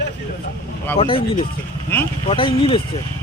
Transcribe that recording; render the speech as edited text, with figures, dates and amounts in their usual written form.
কটা ইঞ্জিন এসছে? হুম? কটা ইঞ্জিন এসছে?